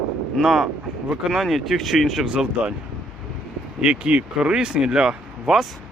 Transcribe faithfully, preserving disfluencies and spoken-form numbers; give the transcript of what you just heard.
На виконання тих чи інших завдань, які корисні для вас.